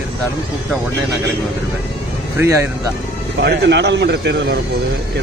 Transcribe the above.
இருந்தாலும் கூப்பிட்டா உடனே நான் கிளம்பி வந்துடுவேன், ஃப்ரீயாக இருந்தால். இப்போ அடுத்த நாடாளுமன்ற தேர்தல் வரப்போது.